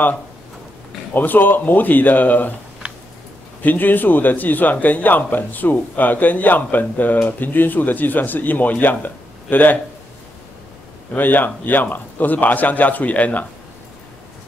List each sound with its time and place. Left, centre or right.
1.1 s a man's voice: left
3.6 s a man's voice: left
11.1 s a man's voice: left